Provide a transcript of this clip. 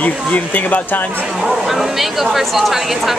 You even think about times? The main goal first is trying to get top.